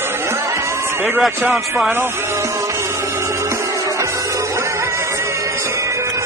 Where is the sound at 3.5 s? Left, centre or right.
Right.